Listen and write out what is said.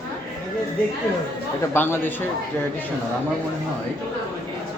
এটা বাংলাদেশের ট্র্যাডিশনাল আমার মনে হয়।